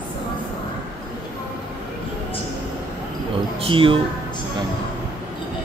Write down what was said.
有蕉。